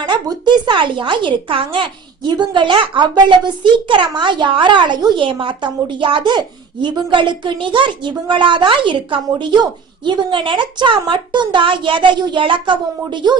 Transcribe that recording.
புத்திசாலியா இருக்காங்க. இவங்கள அவ்வளவு சீக்கிரமா யாராலையும் ஏமாத்த முடியாது. இவங்களுக்கு நிகர் இவங்களாதான் இருக்க முடியும். இவங்க நினைச்சா மட்டும்தான் எதையும் இழக்கவும் முடியும்.